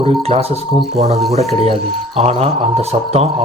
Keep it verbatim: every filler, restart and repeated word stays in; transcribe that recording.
ஒரு கிளாஸஸ்க்கும் போனது கூட கிடையாது. ஆனால் அந்த சத்தம்.